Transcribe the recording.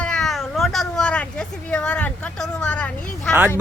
Loader વાળા, JCB વાળા, cutter વાળા ઈ જ. આજ.